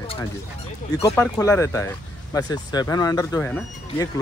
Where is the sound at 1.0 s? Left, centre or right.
Centre.